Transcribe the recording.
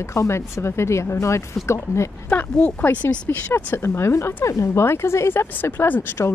The comments of a video and I'd forgotten it. That walkway seems to be shut at the moment. I don't know why, because it is ever so pleasant strolling.